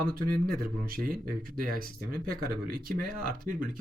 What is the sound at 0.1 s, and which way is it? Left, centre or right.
Speech, right.